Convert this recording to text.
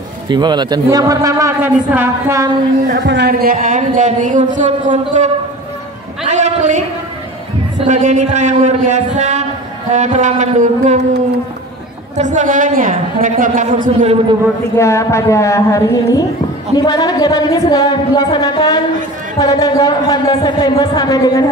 Bima latihan bola. Yang pertama akan diserahkan penghargaan dari Unsoed untuk Ayo Klik sebagai mitra yang luar biasa telah mendukung terselenggaranya Rektor Cup Unsoed 2023 pada hari ini, di mana kegiatan ini sudah dilaksanakan pada tanggal 14 September sampai dengan